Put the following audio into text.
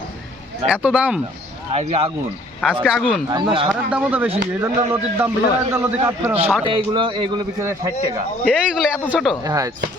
এত দাম? আজকে আগুন। আজকে আগুন। আপনার সারের দামও তো বেশি, এই জন্য লতির দাম বেশি, লতি কাটবে না। এইগুলো বিক্রি হয় 60 টাকা। এইগুলো এত ছোট? হ্যাঁ।